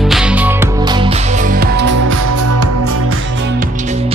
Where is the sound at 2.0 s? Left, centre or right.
Right.